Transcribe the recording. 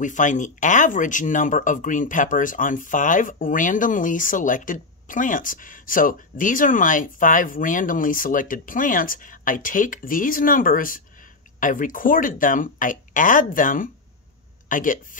We find the average number of green peppers on 5 randomly selected plants. So these are my 5 randomly selected plants. I take these numbers, I've recorded them, I add them, I get